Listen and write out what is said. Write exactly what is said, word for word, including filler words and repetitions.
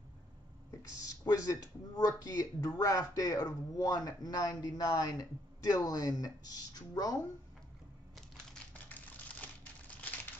Exquisite rookie draft day out of one ninety-nine, Dylan Strome.